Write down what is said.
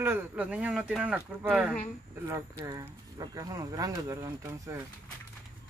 Los niños no tienen la culpa de lo que hacen los grandes, ¿verdad? Entonces.